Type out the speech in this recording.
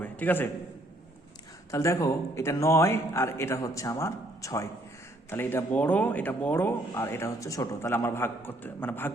ঠিক আছে? তাহলে দেখো, এটা 9 আর এটা হচ্ছে আমার 6। তাহলে এটা বড়, এটা বড়, আর এটা হচ্ছে ছোট। তাহলে আমার ভাগ করতে, মানে ভাগ।